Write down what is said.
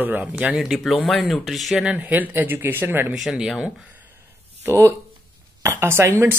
Programme यानी diploma in nutrition and health education में admission लिया हूं। तो असाइनमेंट।